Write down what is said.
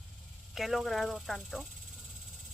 Que he logrado tanto.